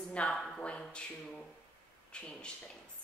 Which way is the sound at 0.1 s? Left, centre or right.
Centre.